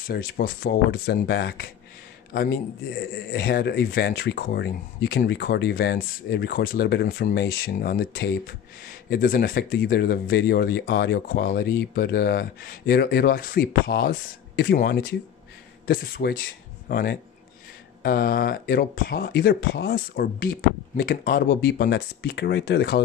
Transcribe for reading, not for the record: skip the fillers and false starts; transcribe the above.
Search both forwards and back. I mean, it had event recording. You can record events. It records a little bit of information on the tape. It doesn't affect either the video or the audio quality, but it'll actually pause if you wanted to. There's a switch on it. It'll either pause or beep, make an audible beep on that speaker right there. They call